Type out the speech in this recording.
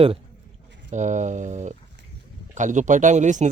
तर खाली झोपाय टाइम.